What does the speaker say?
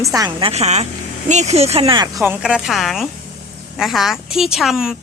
สั่งนะคะ นี่คือขนาดของกระถาง นะคะ ที่ชำ